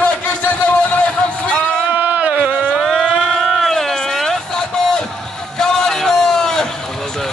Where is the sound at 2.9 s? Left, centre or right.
Centre.